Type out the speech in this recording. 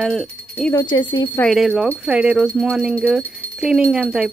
ఇది వచ్చేసి Friday vlog. Friday రోజు మార్నింగ్ క్లీనింగ్ అంతా.